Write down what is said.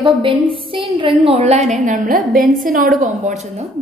അപ്പോൾ benzene ring ഉള്ളതിനെ നമ്മൾ ബെൻസിനോയിഡ് കോമ്പൗണ്ട്സ് എന്നും.